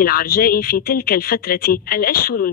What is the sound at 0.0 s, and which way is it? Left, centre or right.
Speech, left.